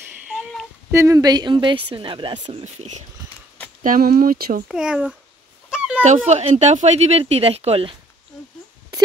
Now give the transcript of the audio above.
Deme un beso, un abrazo, meu filho. Te amo mucho. Te amo. Então foi divertida a escola?